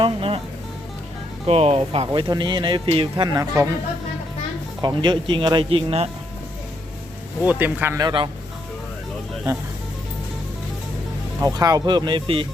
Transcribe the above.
น้องนะ ก็ฝากไว้เท่านี้นะ FC ทุกท่านนะของเยอะจริงอะไรจริงนะ โอ้เต็มคันแล้วเรา นะ เอาข้าวเพิ่มนะ FC.